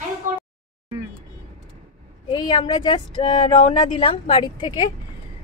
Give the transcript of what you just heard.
এই আমরা জাস্ট রওনা দিলাম বাড়ির থেকে।